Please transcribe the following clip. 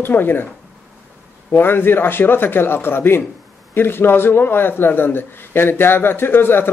Unutma yenə. Və ənzir aşirətəkəl aqrabin. İlk nazil olan ayətlərdəndir. Yəni dəvəti öz